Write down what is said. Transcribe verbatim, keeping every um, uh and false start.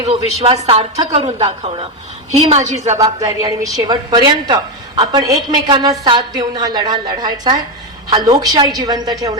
जो विश्वास सार्थ करून दाखवणं ही माझी जबाबदारी आणि मी शेवटपर्यंत आपण एकमेकांना साथ देऊन हा लढा लढायचा आहे, हा लोकशाही जिवंत ठेवणं.